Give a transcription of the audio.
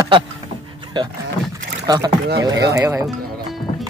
Hiểu.